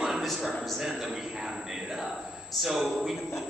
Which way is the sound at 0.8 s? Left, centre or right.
Centre.